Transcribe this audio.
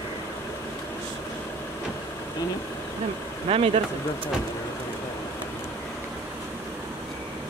Ma'am इधर से।